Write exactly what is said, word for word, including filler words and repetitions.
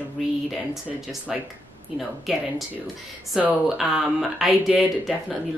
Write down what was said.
Read and to just like, you know, get into. So um, I did definitely